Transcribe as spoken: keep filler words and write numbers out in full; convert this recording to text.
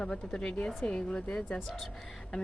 মশলাপাতি তো রেডি আছে, এগুলো দিয়ে জাস্ট আমি।